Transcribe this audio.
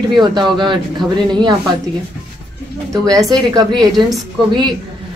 भी होता होगा, खबरें नहीं आ पाती है, तो वैसे ही रिकवरी एजेंट्स को भी।